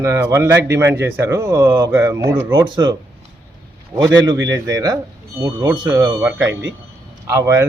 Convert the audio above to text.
1 lakh demand చేశారు. ఒక 3 roads Odelu village దగ్గర 3 రోడ్స్ వర్క్ అయింది. ఆ.